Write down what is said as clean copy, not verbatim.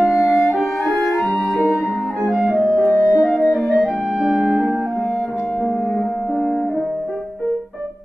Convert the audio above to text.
(no speech)